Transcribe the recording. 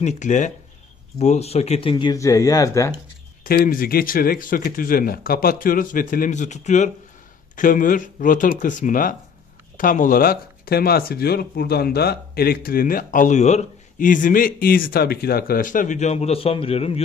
Kesinlikle bu soketin gireceği yerden telimizi geçirerek soket üzerine kapatıyoruz ve telimizi tutuyor. Kömür rotor kısmına tam olarak temas ediyor. Buradan da elektriğini alıyor. Easy mi? Easy tabii ki de arkadaşlar. Videomu burada son veriyorum.